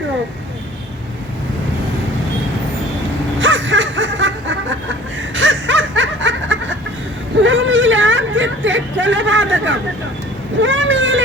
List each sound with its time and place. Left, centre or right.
3.4 s snicker: right
7.4 s a sound: right
10.6 s vehicle: right